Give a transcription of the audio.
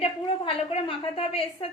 এটা পুরো ভালো করে মাখাতে হবে এর সাথে।